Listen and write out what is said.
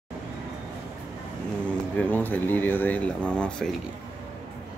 Vemos el lirio de la mamá Feli.